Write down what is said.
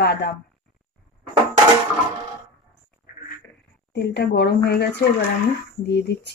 বাদাম। তেলটা গরম হয়ে গেছে, এবার আমি দিয়ে দিচ্ছি।